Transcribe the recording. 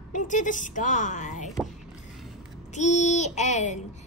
Into the sky. The end.